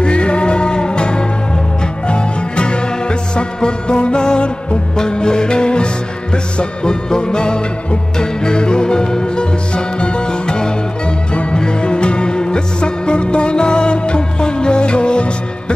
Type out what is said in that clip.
Desacordonar, compañeros, desacordonar, compañeros, desacordonar, compañeros, desacordonar, compañeros.